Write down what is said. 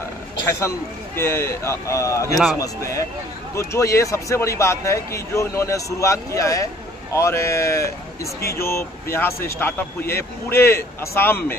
Fashion के against समझते हैं। तो जो ये सबसे बड़ी बात है कि जो इन्होंने शुरुआत किया है और इसकी जो यहाँ से स्टार्टअप हुई है पूरे असम में।